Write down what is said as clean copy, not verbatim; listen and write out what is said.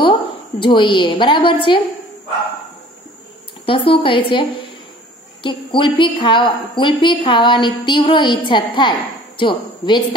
જોઈએ, બરાબર છે? તો શું કહે છે કે કુલ્ફી ખાવાની તીવ્ર ઈચ્છા થાય. જો વેચતા.